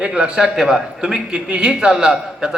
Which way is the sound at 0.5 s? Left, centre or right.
Centre.